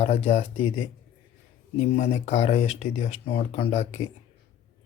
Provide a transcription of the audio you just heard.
ಖಾರ ಜಾಸ್ತಿ ಇದೆ. ನಿಮ್ಮನೆ ಖಾರ ಎಷ್ಟಿದೆಯೋ ಅಷ್ಟು ನೋಡ್ಕೊಂಡು ಹಾಕಿ.